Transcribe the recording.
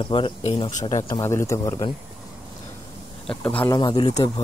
তারপর এই নকশাটা একটা মাদুলিতে ভরবেন, একটা ভালো মাদুলিতে।